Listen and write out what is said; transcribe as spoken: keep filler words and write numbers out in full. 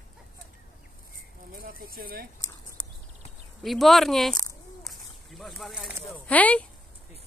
Máme natočené. Výborne. Ty máš Maria video. Hej.